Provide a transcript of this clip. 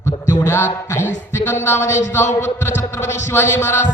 पण तेवढ्यात काही सेकंदामध्ये जिजाऊ पुत्र छत्रपती शिवाजी महाराज.